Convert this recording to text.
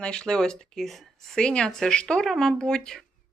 Знайшли ось такі синя, це штора, мабуть.